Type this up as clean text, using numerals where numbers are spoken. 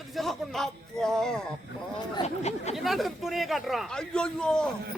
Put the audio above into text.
செத்து போடணும். அப்பா அப்பா. என்னத்துக்கு துணியை காட்டுறான்? ஐயோ.